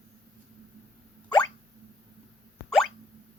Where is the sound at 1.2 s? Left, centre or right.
Centre.